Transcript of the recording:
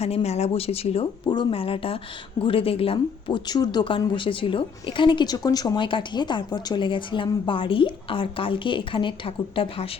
এখানে মেলা বসেছিল, পুরো মেলাটা ঘুরে দেখলাম, প্রচুর দোকান বসেছিল। এখানে কিছুক্ষণ সময় কাটিয়ে তারপর চলে গেছিলাম বাড়ি। আর কালকে এখানে ঠাকুরটা ভাসা।